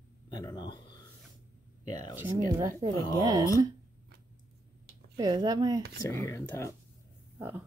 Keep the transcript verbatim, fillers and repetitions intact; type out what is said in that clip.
I don't know. Yeah, I wasn't getting Jamie record that. Oh. again. Wait, is that my? It's right here on top. Oh.